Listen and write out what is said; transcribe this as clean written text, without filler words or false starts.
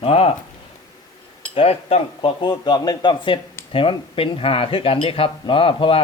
เนาะ แต่ต้องขวคู่ดอกหนึ่งต้องเซตให้มันเป็นหาคือกันเด้ครับเนาะเพราะว่า